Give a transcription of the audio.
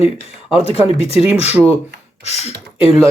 Artık hani bitireyim şu Eylül.